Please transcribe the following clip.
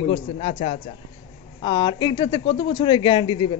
করছেন। আচ্ছা আচ্ছা। আর এইটাতে কত বছরের গ্যারান্টি দিবেন?